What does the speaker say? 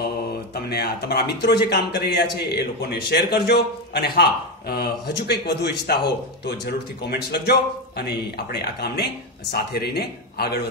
તમને આ તમારા મિત્રો જે કામ કરી રહ્યા છે એ લોકોને શેર કરજો. અને હા, હજુ કંઈક વધુ ઈચ્છતા હો તો જરૂરથી કોમેન્ટ્સ લખજો અને આપણે આ કામને સાથે રહીને આગળ.